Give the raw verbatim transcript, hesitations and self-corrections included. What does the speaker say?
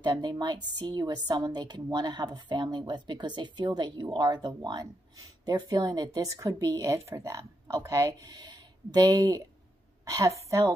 Them, they might see you as someone they can want to have a family with because they feel that you are the one. They're feeling that this could be it for them, okay? They have felt